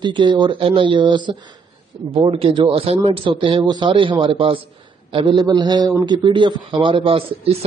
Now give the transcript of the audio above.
के और NIOS board के जो असाइनमेंट्स होते हैं वो सारे हमारे पास अवेलेबल हैं। उनकी PDF हमारे पास इस।